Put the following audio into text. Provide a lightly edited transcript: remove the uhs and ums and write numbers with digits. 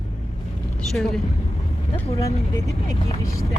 Şöyle. Da buranın dedim ya girişte.